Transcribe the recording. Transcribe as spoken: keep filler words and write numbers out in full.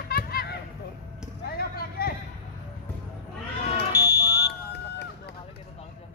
Ayo lagi.